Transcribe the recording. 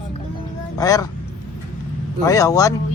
Fire. Ay, awan.